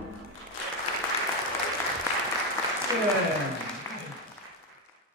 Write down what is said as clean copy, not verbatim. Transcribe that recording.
Yeah.